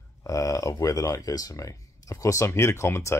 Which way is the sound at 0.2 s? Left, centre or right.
Left.